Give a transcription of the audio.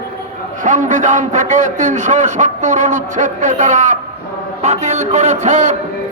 সংবিধান থেকে 370 অনুচ্ছেদকে তারা বাতিল করেছে।